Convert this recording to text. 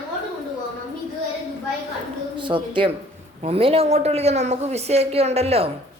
അങ്ങോട്ട് കൊണ്ടുപോകാം. മമ്മി ഇതുവരെ ദുബായ് കണ്ടു. സത്യം. മമ്മീനെ അങ്ങോട്ട് വിളിക്കാം, നമുക്ക് വിസയൊക്കെ ഉണ്ടല്ലോ.